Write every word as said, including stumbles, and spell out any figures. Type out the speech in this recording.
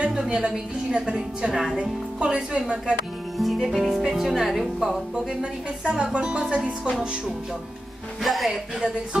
Alla medicina tradizionale con le sue immancabili visite per ispezionare un corpo che manifestava qualcosa di sconosciuto, la perdita del suo.